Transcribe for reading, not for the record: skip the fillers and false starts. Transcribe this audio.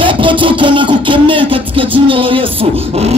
Pepo toka na kukemea katika jina la Yesu.